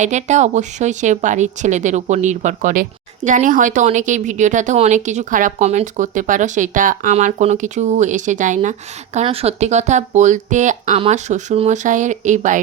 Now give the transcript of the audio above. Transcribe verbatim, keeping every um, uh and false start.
বাইরেটা অবশ্যই সে বাড়ির ছেলেদের উপর নির্ভর করে। জানি হয়তো অনেকে এই ভিডিওটাতেও অনেক কিছু খারাপ কমেন্টস করতে পারো, সেটা আমার কোনো কিছু এসে যায় না, কারণ সত্যি কথা বলতে আমার শ্বশুরমশাইয়ের এই বাইরে।